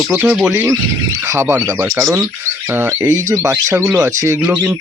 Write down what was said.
প্রথমে বলি খাবার দাবার, কারণ এই যে বাচ্চাগুলো আছে এগুলো কিন্তু।